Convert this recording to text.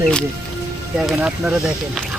এই যে দেখেন, আপনারা দেখেন।